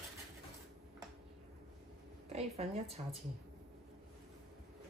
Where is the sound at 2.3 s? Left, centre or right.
Centre.